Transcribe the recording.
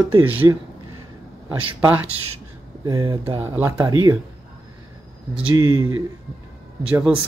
Proteger as partes da lataria de avançar.